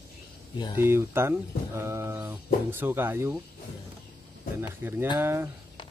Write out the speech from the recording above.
di hutan, bengso kayu, dan akhirnya.